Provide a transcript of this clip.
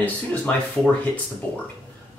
As soon as my 4 hits the board,